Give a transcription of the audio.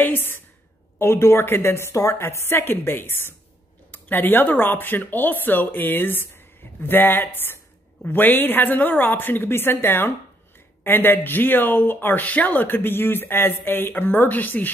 Base. Odor can then start at second base. Now, the other option also is that Wade has another option. He could be sent down, and that Gio Urshela could be used as a emergency